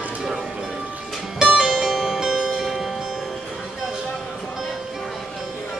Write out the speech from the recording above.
(no speech)